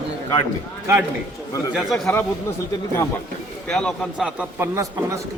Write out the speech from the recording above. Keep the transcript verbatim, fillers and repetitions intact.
काढणे. काढणे. ज्याचा खराब होत नसेल त्यांनी थांबा. त्या लोकांचा आता पन्नास पन्नास.